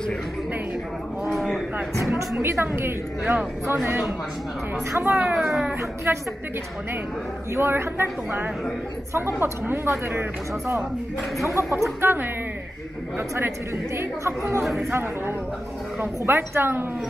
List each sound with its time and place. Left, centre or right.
1.2 s a sound: centre
2.4 s a woman's voice: right
5.1 s speech: centre
5.4 s speech: centre
6.1 s a man's voice: right
7.5 s a man's voice: right
11.4 s a woman's voice: right
13.9 s a woman's voice: right